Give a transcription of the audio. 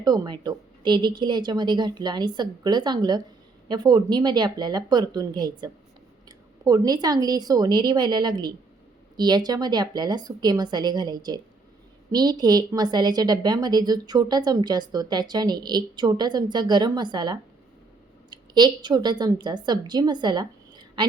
Tomato ते देखील याच्यामध्ये घातलं आणि सगळं चांगलं या फोडणीमध्ये आपल्याला परतून घ्यायचं. फोडणी चांगली सोनेरी व्हायला लागली की याच्यामध्ये आपल्याला सुके मसाले घालायचे आहेत. मी इथे मसाल्याच्या डब्यामध्ये जो छोटा चमचा असतो त्याच्याने एक छोटा चमचा गरम मसाला, एक छोटा चमचा सब्जी मसाला आणि